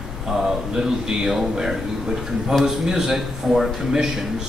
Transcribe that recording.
Little deal where he would compose music for commissions.